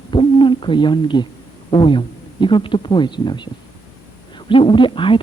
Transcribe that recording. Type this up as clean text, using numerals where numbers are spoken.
뿜는 그 연기, 오염, 이걸부터 보호해 준다고 하셨어요. 그리고 우리 아이들.